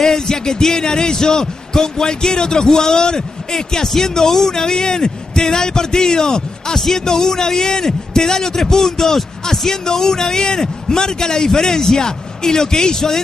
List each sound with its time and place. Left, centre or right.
0.0 s music: centre
0.7 s a man's voice: left
3.8 s speech: centre
4.5 s a man's voice: left